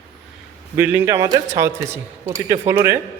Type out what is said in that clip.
বিল্ডিংটা আমাদের south facing. প্রতিটা ফ্লোরে।